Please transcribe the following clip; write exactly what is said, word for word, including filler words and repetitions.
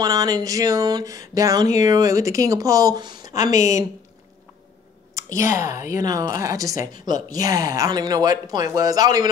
On in June down here with the King of Pole. I mean, yeah, you know, I, I just say, look, yeah, I don't even know what the point was. I don't even know.